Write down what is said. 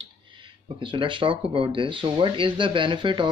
Okay, so let's talk about this. So what is the benefit